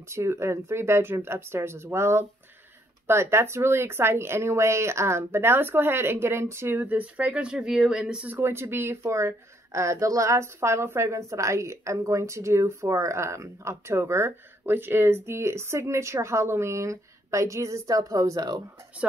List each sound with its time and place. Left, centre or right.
0.1 s speech: right; by 8.3 s centre
8.3 s speech: right